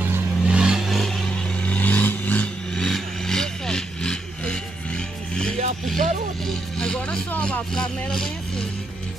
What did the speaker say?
Ia a puxar outro. Agora sobe, há bocado não era bem assim.